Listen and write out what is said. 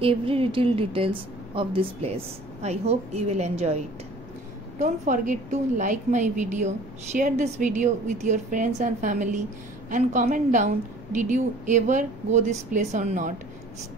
Every little details of this place. I hope you will enjoy it. Don't forget to like my video, share this video with your friends and family, and comment down, did you ever go this place or not.